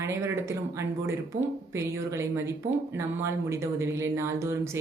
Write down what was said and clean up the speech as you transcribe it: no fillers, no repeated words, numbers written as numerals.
அனைவரிடத்திலும் அன்போடு இருப்போம், பெரியோர்களை மதிப்போம், நம்மால் முடிந்த உதவிகளை நாள்தோறும்.